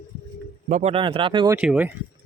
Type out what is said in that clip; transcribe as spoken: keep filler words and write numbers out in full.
બપોર ટાણે ટ્રાફિક ઓછી હોય.